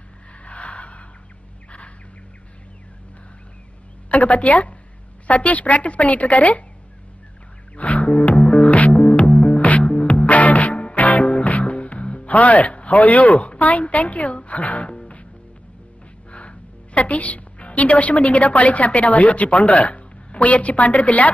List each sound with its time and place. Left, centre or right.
0.5 s gasp: left
4.1 s a woman's voice: left
7.7 s music: left
9.6 s music: left
11.2 s music: left
11.5 s speech: left
14.9 s music: left
16.3 s a woman's voice: left